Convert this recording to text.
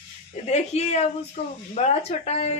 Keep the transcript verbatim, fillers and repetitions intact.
देखिए अब उसको बड़ा छोटा है।